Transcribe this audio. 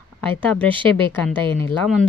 ಆಯಿತಾ? ಬ್ರಷೇ ಬೇಕಂತ ಏನಿಲ್ಲ. ಒಂದು.